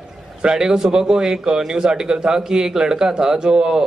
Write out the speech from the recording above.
Friday को सुबह को एक न्यूज़ आर्टिकल था कि एक लड़का था जो